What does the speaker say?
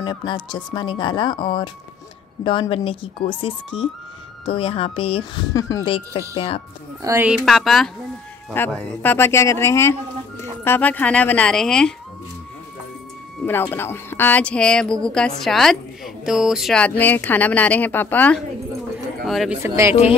उन्होंने अपना चश्मा निकाला और डॉन बनने की कोशिश की, तो यहाँ पे देख सकते हैं आप। और ये पापा क्या कर रहे हैं? पापा खाना बना रहे हैं। बनाओ बनाओ। आज है बुबू का श्राद्ध, तो श्राद्ध में खाना बना रहे हैं पापा और अभी सब बैठे हैं।